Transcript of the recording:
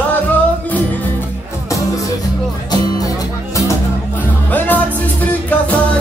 Σαρώνει με ένα ξυστρί.